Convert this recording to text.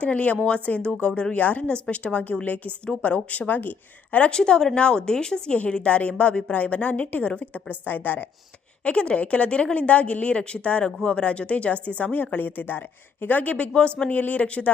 ಮಾತಿನಲ್ಲಿ ಅಮಾವಾಸ್ಯೆ ಎಂದು ಗೌಡರು ಯಾರನ್ನ ಸ್ಪಷ್ಟವಾಗಿ ಉಲ್ಲೇಖಿಸಿದರೂ ಪರೋಕ್ಷವಾಗಿ ರಕ್ಷಿತಾ ಅವರನ್ನ ಉದ್ದೇಶಿಸಿಯೇ ಹೇಳಿದ್ದಾರೆ ಎಂಬ ಅಭಿಪ್ರಾಯವನ್ನ ನೆಟ್ಟಿಗರು ವ್ಯಕ್ತಪಡಿಸ್ತಾ ಇದ್ದಾರೆ. ಏಕೆಂದರೆ ಕೆಲ ದಿನಗಳಿಂದ ಗಿಲ್ಲಿ ರಕ್ಷಿತಾ ರಘು ಅವರ ಜೊತೆ ಜಾಸ್ತಿ ಸಮಯ ಕಳೆಯುತ್ತಿದ್ದಾರೆ. ಹೀಗಾಗಿ ಬಿಗ್ ಬಾಸ್ ಮನೆಯಲ್ಲಿ ರಕ್ಷಿತಾ.